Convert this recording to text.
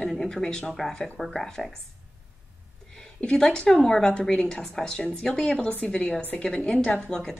and an informational graphic or graphics. If you'd like to know more about the reading test questions, you'll be able to see videos that give an in-depth look at the